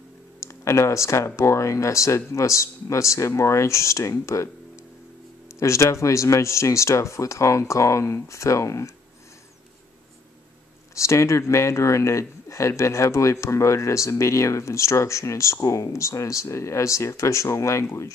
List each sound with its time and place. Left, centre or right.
0.4 s speech: left
5.6 s speech: left
11.0 s speech: left